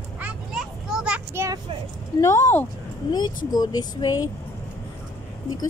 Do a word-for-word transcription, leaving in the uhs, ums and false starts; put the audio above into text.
And let's go back there first. No! Let's go this way. Because